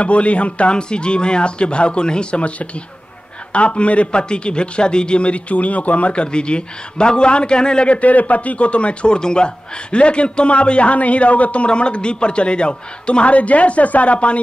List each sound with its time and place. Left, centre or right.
0.0 s speech: left
0.7 s a man's voice: left
3.5 s a man's voice: left
6.1 s a man's voice: left
7.9 s a man's voice: left